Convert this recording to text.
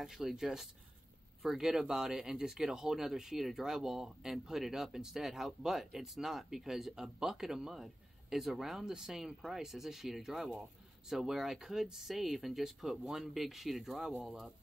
Actually just forget about it and just get a whole nother sheet of drywall and put it up instead. But it's not, because a bucket of mud is around the same price as a sheet of drywall. So where I could save and just put one big sheet of drywall up,